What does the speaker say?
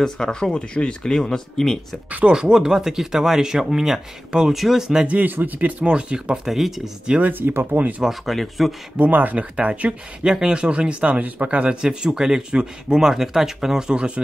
Хорошо, вот еще здесь клей у нас имеется. Что ж, вот два таких товарища у меня получилось. Надеюсь, вы теперь сможете их повторить, сделать и пополнить вашу коллекцию бумажных тачек. Я, конечно, уже не стану здесь показывать всю коллекцию бумажных тачек, потому что уже сюда